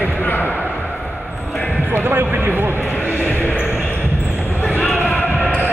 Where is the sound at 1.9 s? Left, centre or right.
Right.